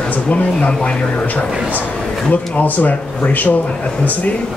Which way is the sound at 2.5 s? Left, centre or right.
Left.